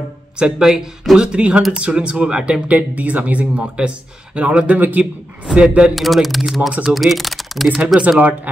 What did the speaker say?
Said by close to 300 students who have attempted these amazing mock tests, and all of them will keep said that, you know, like these mocks are so great and this helped us a lot.